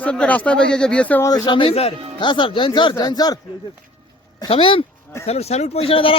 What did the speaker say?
রাস্তায় পেয়েছে যে বিএসএফ আমাদের শামীম। হ্যাঁ sir, Jain sir, Jain sir. Shamim, salute, salute পজিশনে দাঁড়া।